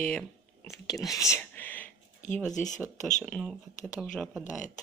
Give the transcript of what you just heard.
Выкинуть. И вот здесь вот тоже, ну вот это уже опадает.